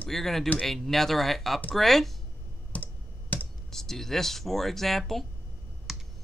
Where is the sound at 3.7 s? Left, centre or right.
Centre.